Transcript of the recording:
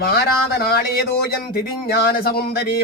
வாராத நாளேதோ என் திதிஞான சமுந்தரி.